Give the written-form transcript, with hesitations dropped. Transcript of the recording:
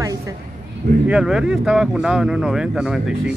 Países. Y Alberdi está vacunado en un 90, 95.